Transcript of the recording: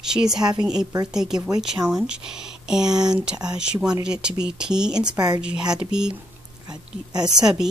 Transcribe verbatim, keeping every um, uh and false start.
She is having a birthday giveaway challenge, and uh, she wanted it to be tea inspired. You had to be a, a subby.